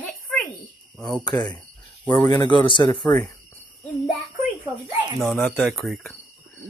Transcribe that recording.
It free. Okay. Where are we going to go to set it free? In that creek over there. No, not that creek.